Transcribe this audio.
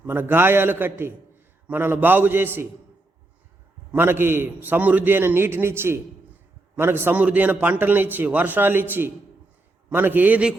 మన గాయాలు కట్టి మనల్ని బాగు చేసి మనకి సమృద్ధి అయిన నీటినిచ్చి, మనకి సమృద్ధి అయిన పంటలను ఇచ్చి, వర్షాలు ఇచ్చి, మనకి ఏది